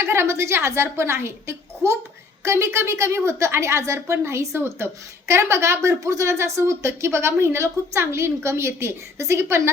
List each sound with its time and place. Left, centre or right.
0.0 s a woman's voice: right